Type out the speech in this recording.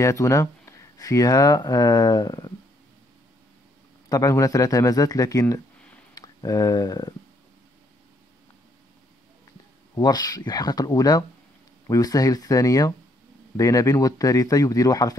جهتنا فيها طبعا هنا ثلاث همزات، لكن ورش يحقق الأولى ويسهل الثانية بين بين، والثالثة يبدل حرف.